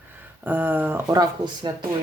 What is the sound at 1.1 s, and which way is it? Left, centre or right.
Speech, right.